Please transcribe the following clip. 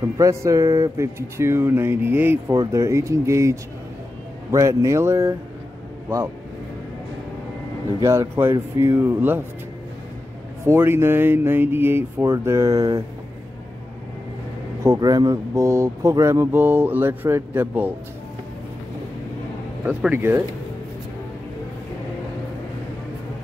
Compressor, $52.98 for their 18 gauge brad nailer. Wow, they've got quite a few left. $49.98 for their programmable electric deadbolt. That's pretty good.